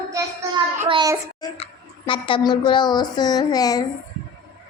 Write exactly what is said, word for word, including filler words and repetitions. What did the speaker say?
చేస్తున్నా ఫ్రెండ్స్. మా తమ్ముడు కూడా వస్తుంది ఫ్రెండ్స్.